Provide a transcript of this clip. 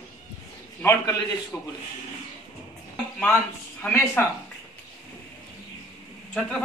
Note कर लीजिए इसको पूरे। मान हमेशा क्षेत्रफल।